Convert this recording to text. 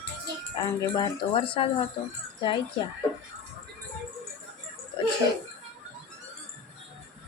કારણ કે બહાર તો વરસાદ હતો, જાય ક્યાં પછી.